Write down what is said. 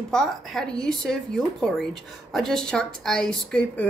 Pot, how do you serve your porridge? I just chucked a scoop